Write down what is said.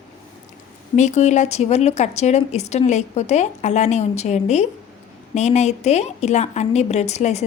మీకు ఇలా చివర్లు కట్ చేయడం ఇష్టం లేకపోతే అలానే ఉంచేయండి. నేనైతే ఇలా అన్ని బ్రెడ్ స్లైసెస్.